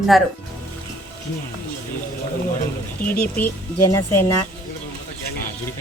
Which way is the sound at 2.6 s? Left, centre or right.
Left.